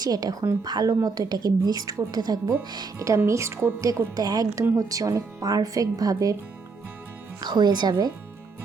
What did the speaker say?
এটা এখন ভালো মতো এটাকে মিক্সড করতে থাকবো। এটা মিক্সড করতে করতে একদম হচ্ছে অনেক পারফেক্টভাবে হয়ে যাবে।